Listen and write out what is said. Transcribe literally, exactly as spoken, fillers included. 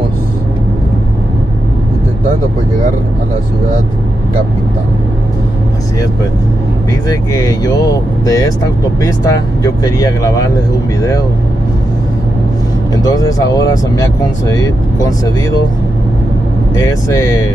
Intentando pues llegar a la ciudad capital. Así es, pues. Dice que yo de esta autopista yo quería grabarles un video. Entonces ahora se me ha concedido, concedido ese.